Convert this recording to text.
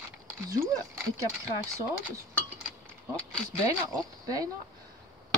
Zo, ik heb graag zout, dus op, het is bijna op, bijna.